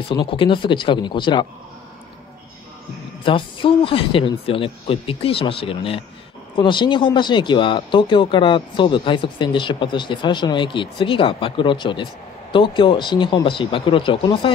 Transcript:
その苔のすぐ近くにこちら、雑草も生えてるんですよね。これびっくりしましたけどね。この新日本橋駅は東京から総武快速線で出発して最初の駅、次が馬喰町です。東京、新日本橋、馬喰町、この3